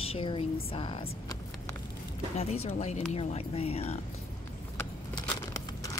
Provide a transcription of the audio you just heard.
Sharing size. Now these are laid in here like that.